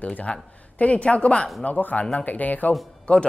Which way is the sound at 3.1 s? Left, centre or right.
Left.